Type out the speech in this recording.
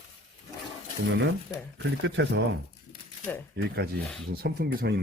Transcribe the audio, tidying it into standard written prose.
보면은 네. 클립 끝에서 네. 여기까지 무슨 선풍기 선이.